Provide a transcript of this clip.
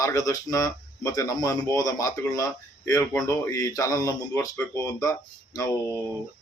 ಮಾರ್ಗದರ್ಶನ ಮತ್ತು ನಮ್ಮ ಅನುಭವದ ಮಾತುಗಳನ್ನ ಹೇಳ್ಕೊಂಡು ಈ ಚಾನಲ್ನ ಮುಂದುವರಿಸ್ಬೇಕು ಅಂತ ನಾವು.